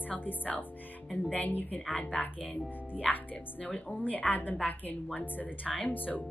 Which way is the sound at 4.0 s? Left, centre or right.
Left.